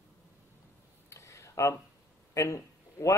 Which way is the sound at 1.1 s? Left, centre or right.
Left.